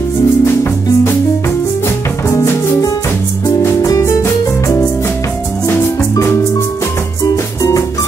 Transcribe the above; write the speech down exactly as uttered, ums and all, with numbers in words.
(no speech)